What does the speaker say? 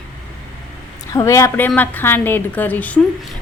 હવે આપણે એમાં ખાંડ એડ કરીશું.